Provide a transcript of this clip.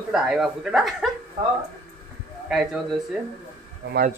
ભૂતડા આવ્યા, ભૂતડા. કાંઈ ચૌદસ છે અમારે.